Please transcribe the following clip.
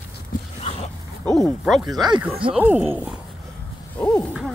Ooh, broke his ankles. Ooh. Ooh.